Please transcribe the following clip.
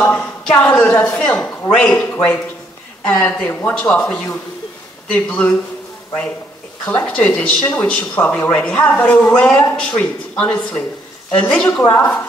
Carlotta Film, great, great. And they want to offer you the Blu-ray collector edition, which you probably already have, but a rare treat, honestly. A lithograph.